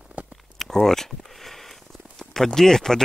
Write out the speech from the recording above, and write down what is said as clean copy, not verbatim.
Вот. Под